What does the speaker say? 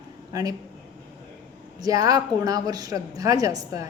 आणि ज्या कोणावर श्रद्धा जास्त आहे.